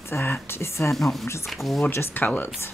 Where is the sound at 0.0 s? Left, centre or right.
Left.